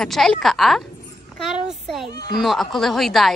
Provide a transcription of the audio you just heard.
Качелька, а? Карусель. Ну, а коли гойдає.